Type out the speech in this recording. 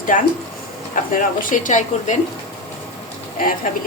ডান। আপনারা অবশ্যই ট্রাই করবেন। ফ্যামিলি।